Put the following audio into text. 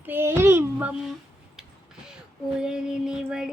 பேரின்பம். உடலினை.